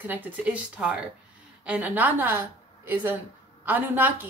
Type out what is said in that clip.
connected to Ishtar, and Ananna is an Anunnaki.